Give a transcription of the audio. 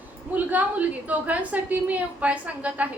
मुलगा मुलगी दोघांसाठी मी हे उपाय सांगत आहे.